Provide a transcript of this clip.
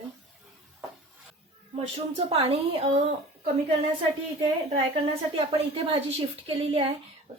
मशरूमचं पाणी कमी करण्यासाठी, इथे ड्राय करण्यासाठी आपण इथे भाजी शिफ्ट केलेली आहे.